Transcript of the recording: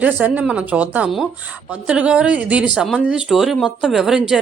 Videos అన్ని మనం చూద్దాము. పంతులు గారు దీనికి సంబంధించిన స్టోరీ మొత్తం వివరించారు.